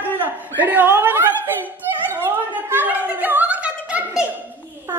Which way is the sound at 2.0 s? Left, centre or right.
Right.